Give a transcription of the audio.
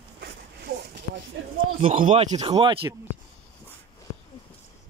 Ну хватит, хватит.